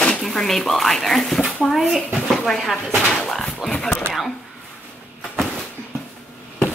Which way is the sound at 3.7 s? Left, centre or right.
Left.